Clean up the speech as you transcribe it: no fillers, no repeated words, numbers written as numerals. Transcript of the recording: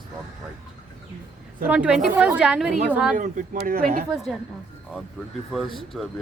Not right. Sir, on 21st January you have 21st Jan. On 21st, we